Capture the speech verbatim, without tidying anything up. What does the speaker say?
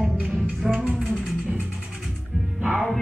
I'll be.